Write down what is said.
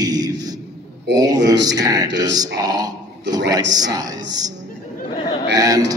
All those characters are the right size. And